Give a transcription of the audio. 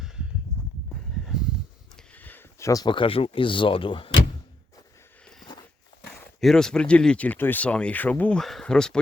Зараз покажу іззаду. І розпределитель той самий, що був.